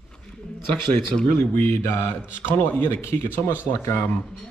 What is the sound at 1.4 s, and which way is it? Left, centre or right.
A man's voice, left.